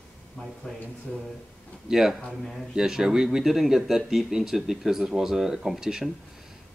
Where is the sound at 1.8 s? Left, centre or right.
Centre.